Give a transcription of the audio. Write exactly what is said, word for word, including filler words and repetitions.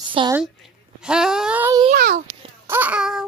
Say hello. Uh-oh.